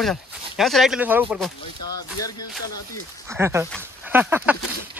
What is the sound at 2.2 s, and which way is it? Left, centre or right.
Music, left.